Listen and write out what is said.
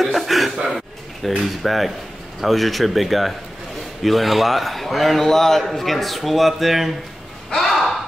There he's back. How was your trip, big guy? You learned a lot? I learned a lot. It was getting swole out there.